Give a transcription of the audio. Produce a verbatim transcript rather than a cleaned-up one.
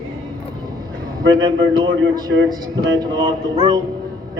Remember, Lord, your church spread throughout the world.